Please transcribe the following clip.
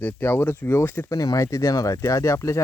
त्यावरच व्यवस्थितपणे माहिती देणार आहे. त्याआधी आपल्या.